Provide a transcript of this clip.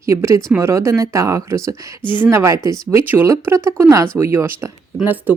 Гібрид смородини та агрусу. Зізнавайтесь, ви чули про таку назву йошта? В наступному